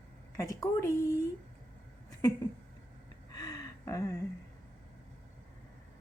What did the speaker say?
가지 꼬리.